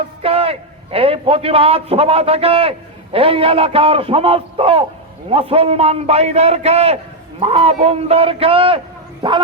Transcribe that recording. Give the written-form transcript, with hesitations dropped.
আজকে এই প্রতিবাদ সভা থেকে এই এলাকার সমস্ত মুসলমান ভাইদেরকে, মা বোনদেরকে।